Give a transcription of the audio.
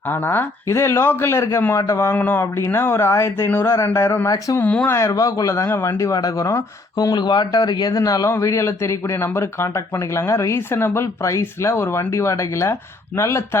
ஆனால் இதே லோக்கலில் இருக்க மாட்டை வாங்கணும் அப்படின்னா ஒரு 1500, 2000, மேக்ஸிமம் 3000 ரூபாய்க்குள்ளே தாங்க வண்டி வாடகை வரும். உங்களுக்கு வாட்டவர் எதுனாலும் வீடியோவில் தெரியக்கூடிய நம்பருக்கு கான்டாக்ட் பண்ணிக்கலாங்க. ரீசனபிள் ப்ரைஸில் ஒரு வண்டி வாடகையில் நல்ல.